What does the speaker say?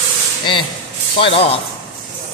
Slide off.